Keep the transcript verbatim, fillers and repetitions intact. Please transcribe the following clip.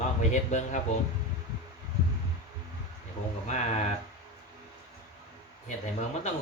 ลองไปเฮ็ดเบิ่งครับผม เดี๋ยวผมก็มา เฮ็ดให้เบิ่งมันต้อง